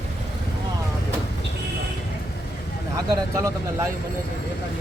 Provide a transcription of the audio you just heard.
અને આગળ ચાલો, તમને લાઈવ બને છે દેખાડીએ.